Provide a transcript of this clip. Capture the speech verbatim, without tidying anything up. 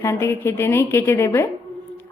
এখান থেকে খেতে নেই, কেটে দেবে।